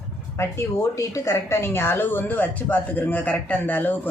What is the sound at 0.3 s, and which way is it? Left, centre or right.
Speech, left.